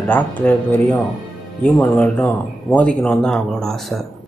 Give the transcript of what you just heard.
Doctor வரையும் human வேர்ல்டும் மோதிக்கணும் தான் அவங்களோட ஆசை.